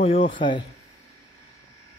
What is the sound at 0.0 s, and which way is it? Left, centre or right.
Speech, left.